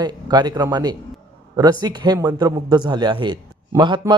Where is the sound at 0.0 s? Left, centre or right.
Centre.